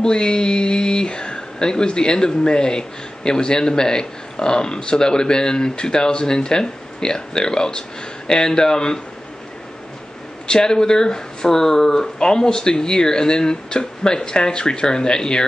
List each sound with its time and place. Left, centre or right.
0.0 s speech: left
10.4 s speech: left